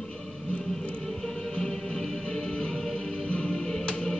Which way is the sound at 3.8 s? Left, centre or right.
Left.